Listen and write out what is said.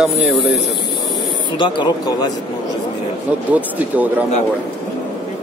Камней влезет? Сюда коробка влазит, мы уже измеряли. Ну, 20-килограммовая. Да.